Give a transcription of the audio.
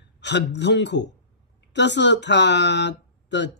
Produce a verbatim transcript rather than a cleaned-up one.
很痛苦，这是他的。